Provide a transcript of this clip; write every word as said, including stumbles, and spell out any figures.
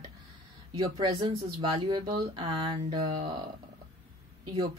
Your presence is valuable and uh, your